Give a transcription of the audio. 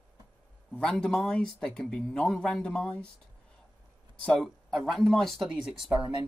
randomized, they can be non-randomized. So a randomized study is experimental.